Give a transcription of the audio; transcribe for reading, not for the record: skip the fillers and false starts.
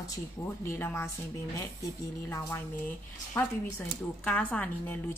ခြေကိုလေးလက်မဆင်ပေးမယ်။ပြပြလေးလာဝိုက်မယ်။ဝိုက်ပြီးပြီဆိုရင်သူကားစာနည်းနဲ့လူ